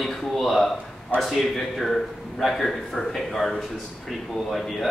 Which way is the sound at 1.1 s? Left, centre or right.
Right.